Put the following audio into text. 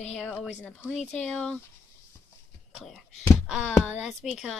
Hair always in a ponytail. Clear. That's because.